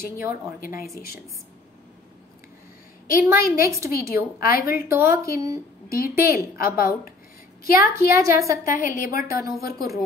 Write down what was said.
Your organizations. In my next video, I will talk in detail about क्या किया जा सकता है लेबर टर्नओवर को।